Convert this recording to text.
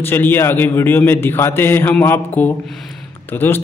चलिए आगे वीडियो में दिखाते हैं हम आपको। तो दोस्तों।